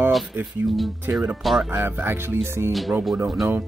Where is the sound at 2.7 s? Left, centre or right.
Centre.